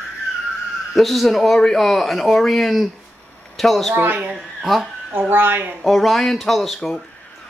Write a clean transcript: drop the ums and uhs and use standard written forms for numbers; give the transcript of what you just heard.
This is an Orion telescope. Orion. Huh? Orion. Orion telescope.